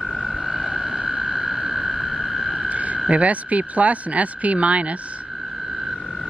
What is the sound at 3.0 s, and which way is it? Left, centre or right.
Speech, right.